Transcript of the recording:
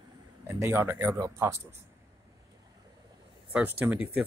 And they are the elder apostles. 1 Timothy 5th.